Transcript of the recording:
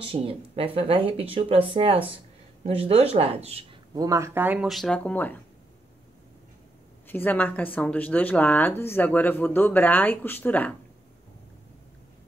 Vai repetir o processo nos dois lados. Vou marcar e mostrar como é. Fiz a marcação dos dois lados, agora vou dobrar e costurar.